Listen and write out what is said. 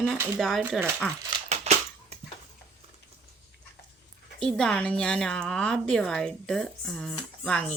ഇതായിട്ട് കിടക്കും. ഇതാണ് ഞാൻ ആദ്യമായിട്ട് വാങ്ങി.